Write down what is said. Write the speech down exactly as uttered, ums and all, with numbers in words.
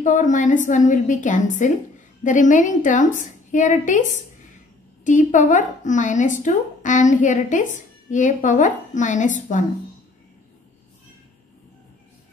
Power minus one will be cancelled. The remaining terms, here it is t power minus two and here it is a power minus one.